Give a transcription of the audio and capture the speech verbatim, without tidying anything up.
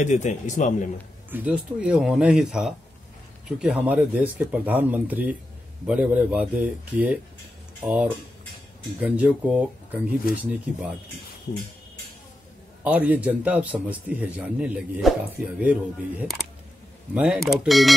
देते हैं इस मामले में? दोस्तों, ये होना ही था, क्योंकि हमारे देश के प्रधानमंत्री बड़े बड़े वादे किए और गंजे को कंघी बेचने की बात की और ये जनता अब समझती है, जानने लगी है, काफी अवेयर हो गई है। मैं डॉक्टर।